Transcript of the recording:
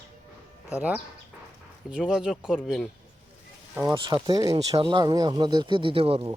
তারা যোগাযোগ করবেন আমার সাথে, ইনশাল্লাহ আমি আপনাদেরকে দিতে পারবো।